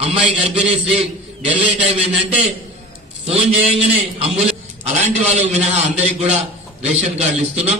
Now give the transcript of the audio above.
అమ్మాయి గర్భిణీ స్త్రీ డెలివరీ టైం ఏంటంటే ఫోన్ చేయంగానే అంబులెన్స్, అలాంటి వాళ్ళు మినహా అందరికి కూడా రేషన్ కార్డులు ఇస్తున్నాం.